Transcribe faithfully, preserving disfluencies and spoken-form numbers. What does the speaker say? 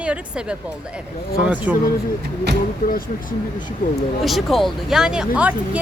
Yarık sebep oldu, evet. Yani o an size böyle bir zorlukları aşmak için bir ışık oldu herhalde. Işık oldu. Yani artık Ne düşündünüz?